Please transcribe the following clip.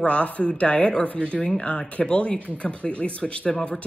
Raw food diet, or if you're doing kibble, you can completely switch them over to